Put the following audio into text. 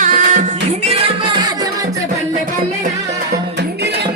Indiramma రాజ్యమచ్చ Palle పల్లెనా. Indiramma.